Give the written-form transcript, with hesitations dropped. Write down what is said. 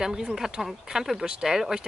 Einen riesen Karton Krempel bestelle, euch